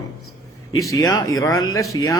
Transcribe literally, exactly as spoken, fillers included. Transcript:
ഈ ഷിയ, ഇറാനിലെ ഷിയ.